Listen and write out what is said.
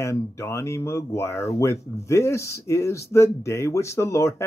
And Donnie McGuire with This is the Day Which the Lord